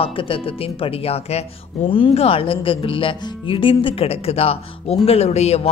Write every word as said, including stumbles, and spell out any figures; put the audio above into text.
வாக்குத்தத்தத்தின் படியாக உங்க அலங்கங்களில் இடிந்து கிடக்குதா? உங்களுடைய